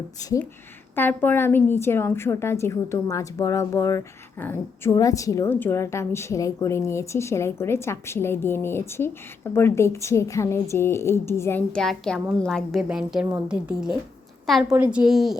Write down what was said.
করছি। তারপর আমি নিচের অংশটা যেহেতু মাঝ বরাবর জোড়া ছিল, জোড়াটা আমি সেলাই করে নিয়েছি, সেলাই করে চাপ সেলাই দিয়ে নিয়েছি। তারপর দেখছি এখানে যে এই ডিজাইনটা কেমন লাগবে ব্যান্ডের মধ্যে দিলে। তারপরে যেই